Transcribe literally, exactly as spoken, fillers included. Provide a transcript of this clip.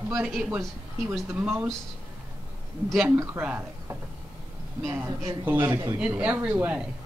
But it was, he was the most democratic man in In Politically correct. every way.